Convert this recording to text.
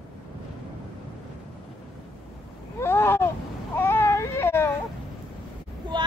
Who are you? Who